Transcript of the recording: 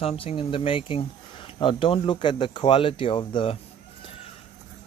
Something in the making. Now don't look at the quality of the